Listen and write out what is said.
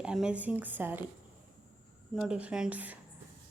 Amazing sari ನೋಡಿ friends.